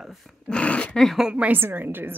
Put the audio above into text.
I hope my syringe is